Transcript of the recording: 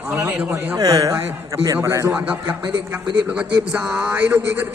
จังหวะนี้ครับ เออ ไป ก็เปลี่ยนมาได้ สวรรค์ครับยังไม่รีบยังไม่รีบแล้วก็จิ้มซ้ายลูกนี้ขึ้น